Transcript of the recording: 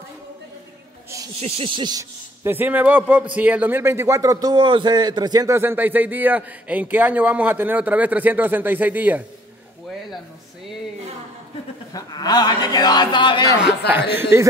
Decime vos, Pop, si el 2024 tuvo 366 días, ¿en qué año vamos a tener otra vez 366 días? Escuela, no sé. Ah, ¿qué quedó a saber?